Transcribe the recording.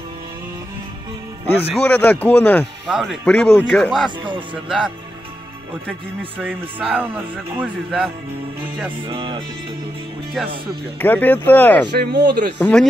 Из города Кона Павлик, прибыл не хвастался, да? Вот этими своими сауна, джакузи, да? У тебя супер. Да, ты что, у тебя супер. Капитан! Мудрости. Мне.